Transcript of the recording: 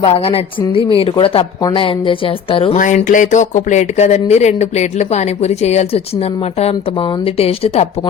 బాగా నచ్చింది. మీరు కూడా తప్పకుండా ఎంజాయ్ చేస్తారు. మా ఇంట్లో అయితే ఒక్క ప్లేట్ కదండి, 2 ప్లేట్లు పానీపూరి చేయాల్సి వచ్చింది అనమాట. అంత బాగుంది టేస్ట్. తప్పకుండా.